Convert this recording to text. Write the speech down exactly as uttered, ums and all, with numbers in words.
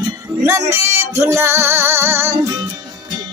Nandito lang.